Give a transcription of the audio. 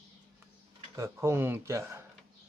ก็คงจะ